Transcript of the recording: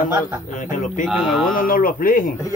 Mata. Que lo piquen a uno no lo afligen.